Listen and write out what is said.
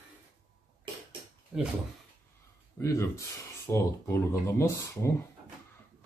ეხლა ვიღებთ, სვავთ ბოლო გადამას, ხო?